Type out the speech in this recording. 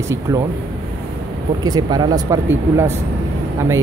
Ciclón, porque separa las partículas a medida.